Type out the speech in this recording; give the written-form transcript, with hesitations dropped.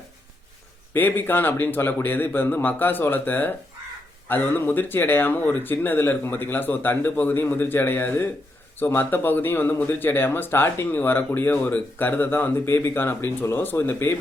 Baby corn அப்படின்னு சொல்லக்கூடியது இப்போ வந்து மக்காசோளத்தை அது வந்து முதிர்ச்சி அடையாமல் ஒரு சின்ன இதில் இருக்கும் பார்த்தீங்களா. ஸோ தண்டு பகுதியும் முதிர்ச்சி அடையாது. ஸோ மற்ற பகுதியும் வந்து முதிர்ச்சி அடையாமல் ஸ்டார்டிங் வரக்கூடிய ஒரு கருதை தான் வந்து பேபிகார்ன் அப்படின்னு சொல்லுவோம். ஸோ இந்த பேபி